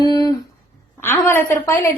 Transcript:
आम्हाला तर पहिल्या.